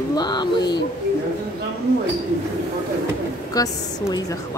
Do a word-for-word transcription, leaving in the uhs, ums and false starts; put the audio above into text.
Ламы. Косой захват.